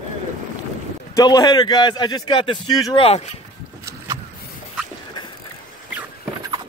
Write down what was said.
Double header, guys. I just got this huge rock.